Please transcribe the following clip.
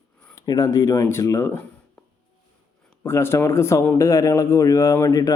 ഇടാൻ തീരുമാനിച്ചിട്ടുള്ളത്. അപ്പോൾ കസ്റ്റമർക്ക് സൗണ്ട് കാര്യങ്ങളൊക്കെ ഒഴിവാകാൻ വേണ്ടിയിട്ടാണ്.